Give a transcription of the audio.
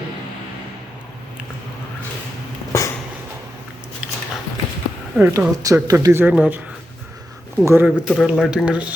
এটা হচ্ছে একটা ডিজাইনার ঘরের ভিতরে লাইটিং এর।